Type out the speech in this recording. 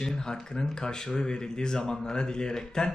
Hakkının karşılığı verildiği zamanlara dileyerekten.